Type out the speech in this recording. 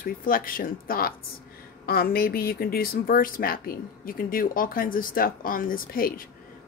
Reflection, thoughts. Maybe you can do some verse mapping. You can do all kinds of stuff on this page.